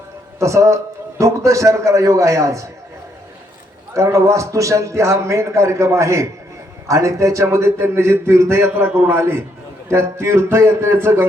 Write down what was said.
तसं दुग्ध शर्करा योग आहे आज, कारण वास्तुशांती हा मेन कार्यक्रम आहे आणि त्याच्यामध्ये त्यांनी जी तीर्थयात्रा करून आले त्या तीर्थयात्रेचं.